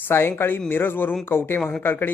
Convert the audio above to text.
सायंकाळी मिरजवरून कवठे महांकाळकडे.